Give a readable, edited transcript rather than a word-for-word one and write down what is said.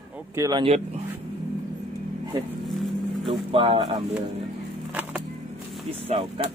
Oke, lanjut. Lupa ambil pisau cut.